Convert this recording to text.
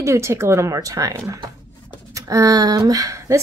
Do take a little more time. This